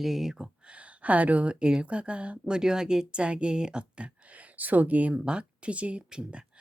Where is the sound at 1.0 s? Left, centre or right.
Right.